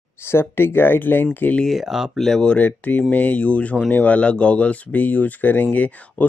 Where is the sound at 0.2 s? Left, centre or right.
Left.